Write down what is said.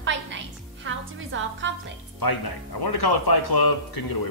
Fight Night, How to Resolve Conflict. Fight Night. I wanted to call it Fight Club, couldn't get away.